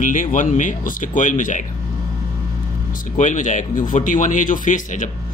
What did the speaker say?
Relay 1 में उसके coil में जाएगा, उसके कॉइल में जाएगा, क्योंकि 41A जो फेस है, जब।